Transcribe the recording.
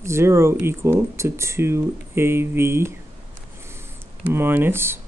0 equal to 2av minus